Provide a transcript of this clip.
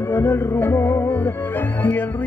En el rumor y el ruido.